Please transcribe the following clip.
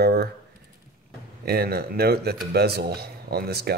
And note that the bezel on this guy